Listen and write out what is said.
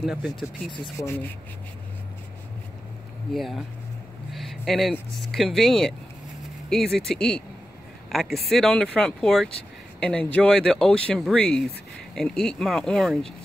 Up into pieces for me. Yeah. And it's convenient, easy to eat. I can sit on the front porch and enjoy the ocean breeze and eat my orange.